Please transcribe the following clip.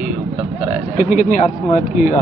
उपलब्ध कराया जाएगा। कितनी कितनी आर्थिक मदद की?